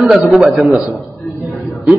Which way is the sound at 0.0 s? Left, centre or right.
Centre.